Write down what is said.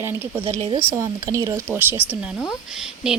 చేయడానికి కుదరలేదు. సో అందుకని ఈరోజు పోస్ట్ చేస్తున్నాను. నేను.